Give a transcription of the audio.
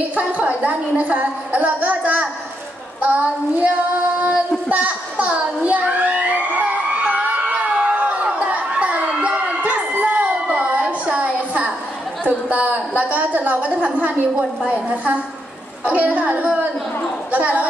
ข้างขวาด้านนี้นะคะ แล้วเราก็จะ ตอนยอนตะตอนยอนตะตอนยอนตะตอนยอน Just Love Boy ใช่ค่ะ ถูกต้องแล้วก็เราก็จะทำท่านี้วนไปนะคะ โอเคนะคะทุกคนใช่แล้ว.